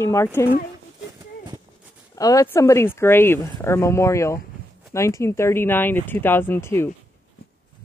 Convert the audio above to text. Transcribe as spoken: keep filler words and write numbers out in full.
Martin. Oh, that's somebody's grave or memorial. nineteen thirty-nine to two thousand two.